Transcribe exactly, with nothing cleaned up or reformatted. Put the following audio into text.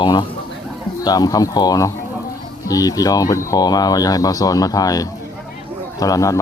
เนาะ ตามคำขอเนาะ ที่พี่น้องเพิ่นขอมาว่าอยากให้บาวซอนมาถ่าย ตลาดนัด.